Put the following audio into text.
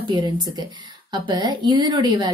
அப்பியரன்ஸுக்கு. அப்ப இதனுடைய